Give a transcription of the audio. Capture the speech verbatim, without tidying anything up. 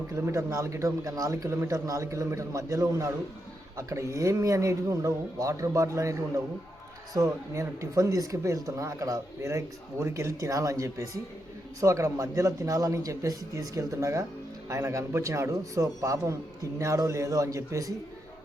Kilometre నాలుగు kilo నాలుగు kilometre నాలుగు కిలోమీటర్ మధ్యలో ఉన్నాడు. అక్కడ ఏమి అనేటివి ఉండవు, వాటర్ బాటిల్ అనేటివి ఉండవు. సో నేను టిఫిన్ తీసుకుపోయి వెళ్తున్నా అక్కడ వేరే ఊరికి వెళ్ళి తినాలని చెప్పేసి. సో అక్కడ మధ్యలో తినాలని చెప్పేసి తీసుకెళ్తుండగా ఆయన కనిపించినాడు. సో పాపం తిన్నాడో లేదో అని చెప్పేసి.